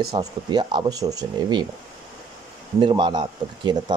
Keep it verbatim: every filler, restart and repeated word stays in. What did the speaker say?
සංස්කෘතිය අවශෝෂණය වීම. නිර්මාණාත්මක කියන.